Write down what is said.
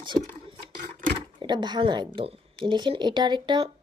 এটা ভাঙা একদম। দেখেন, এটা আরেকটা।